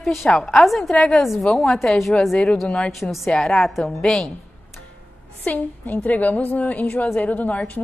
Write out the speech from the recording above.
Pichau, as entregas vão até Juazeiro do Norte no Ceará também? Sim, entregamos em Juazeiro do Norte no